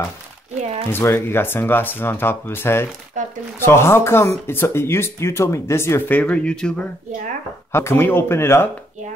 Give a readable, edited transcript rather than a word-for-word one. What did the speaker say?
Yeah. He's wearing, he got sunglasses on top of his head. Got them. So how come? So you told me this is your favorite YouTuber? Yeah. How can we open it up? Yeah.